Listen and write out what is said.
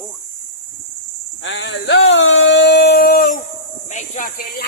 Hello? Make sure to